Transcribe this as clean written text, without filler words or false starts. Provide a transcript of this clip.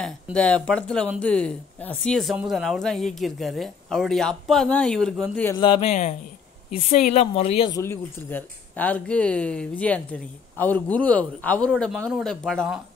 இந்த படத்தில் வந்து CS Amudhan அவர் தான் இயக்கியிருக்காரு. அவருடைய அப்பா தான் இவருக்கு வந்து எல்லாமே இசையெல்லாம் முறையாக சொல்லி கொடுத்துருக்காரு. யாருக்கு? விஜய் ஆண்டனிக்கு. அவர் குரு. அவரோட மகனோட படம்.